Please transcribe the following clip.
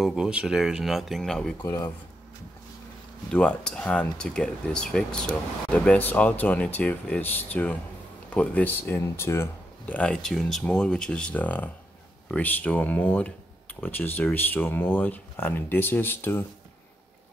Logo, so there is nothing that we could have do at hand to get this fixed. So the best alternative is to put this into the iTunes mode, which is the restore mode, and this is to